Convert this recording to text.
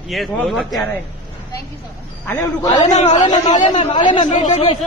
बहुत बहुत प्यारा है। Thank you so much. Alia रुको। Alia ma'am, Alia ma'am, Alia ma'am, Alia ma'am, wait wait wait.